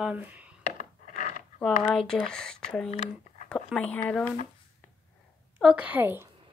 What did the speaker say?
Well, I just try and put my hat on. Okay.